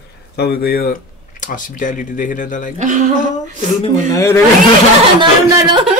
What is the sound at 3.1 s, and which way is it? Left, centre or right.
Speech, left.